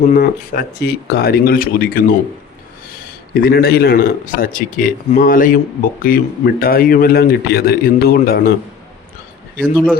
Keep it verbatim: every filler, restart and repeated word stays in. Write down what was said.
സച്ചി കാര്യങ്ങൾ ചോദിക്കുന്നു. ഇതിനിടയിലാണ് സച്ചിക്ക് മാലയും ബൊക്കയും മിഠായിയുമെല്ലാം കിട്ടിയത് എന്തുകൊണ്ടാണ് എന്നുള്ള.